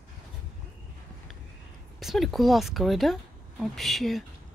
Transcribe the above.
Посмотри, какой ласковый, да? Вообще.